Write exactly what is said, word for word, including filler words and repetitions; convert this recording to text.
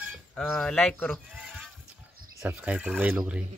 Like करो। Subscribe करो, वही लोग रहे।